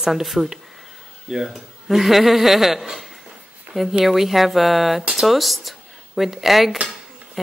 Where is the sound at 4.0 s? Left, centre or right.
Centre.